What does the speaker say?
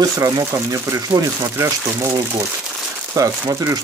Быстро оно ко мне пришло, несмотря что Новый год. Так, смотрю,